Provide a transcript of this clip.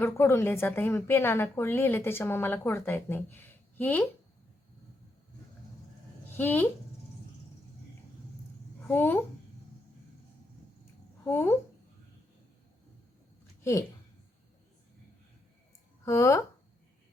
खोडून लिहायचं. आता हे मी पेनानं लिहिलं, त्याच्यामुळे मला खोडता येत नाही. ही, ही, हु, हु, हे, ह.